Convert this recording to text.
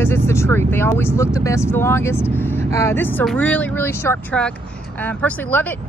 It's the truth. They always look the best for the longest. This is a really, really sharp truck. Personally love it.